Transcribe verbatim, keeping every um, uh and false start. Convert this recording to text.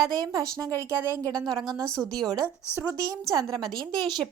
അതെയും ഭക്ഷണം കഴിക്കാതെയും കിടന്നുറങ്ങുന്ന ശ്രുതിയോട് ശ്രുതിയും ചന്ദ്രമതിയും ദേഷ്യപ്പെട്ടു.